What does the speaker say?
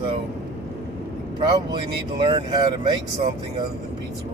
So you probably need to learn how to make something other than pizza.